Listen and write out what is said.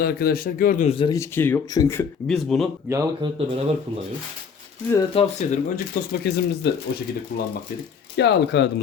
Arkadaşlar, gördüğünüz üzere hiç kir yok. Çünkü biz bunu yağlı kağıtla beraber kullanıyoruz. Size de tavsiye ederim. Önceki tost makinemizi de o şekilde kullanmak dedik. Yağlı kağıdımızı